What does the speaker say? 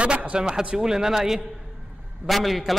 واضح؟ عشان ما حدش يقول ان أنا إيه بعمل الكلام.